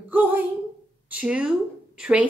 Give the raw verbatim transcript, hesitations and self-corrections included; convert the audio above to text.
Going to trace.